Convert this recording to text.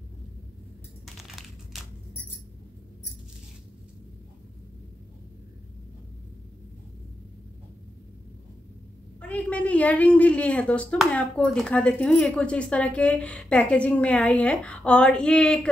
और एक मैंने इयररिंग भी ली है दोस्तों, मैं आपको दिखा देती हूँ। ये कुछ इस तरह के पैकेजिंग में आई है और ये एक